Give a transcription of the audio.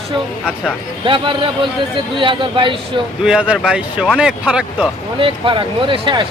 আচ্ছা। ব্যাপারীরা বলতেছে 2000 2200। 2000 2200, অনেক ফারাক তো। অনেক ফারাক, মরে শেষ।